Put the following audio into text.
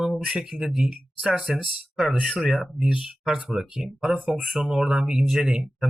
Bu şekilde değil. İsterseniz yukarıda şuraya bir kart bırakayım. Ara fonksiyonunu oradan bir inceleyin. Hem